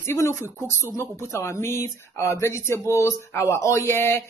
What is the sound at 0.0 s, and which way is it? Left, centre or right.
Speech, left.